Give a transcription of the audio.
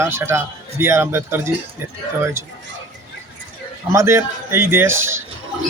সেটা বি.আর. আম্বেদকরজি নেতৃত্বে হয়েছিল। আমাদের এই দেশ।